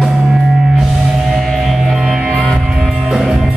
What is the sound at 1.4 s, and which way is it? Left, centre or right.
Music, centre.